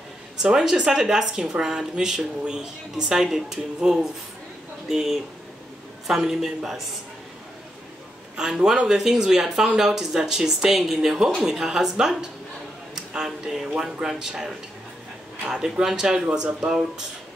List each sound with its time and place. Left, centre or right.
0.4 s speech: centre
8.4 s speech: centre
16.3 s speech: right
16.6 s speech: centre